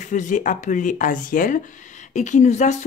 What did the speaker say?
Faisait appeler Aziel et qui nous a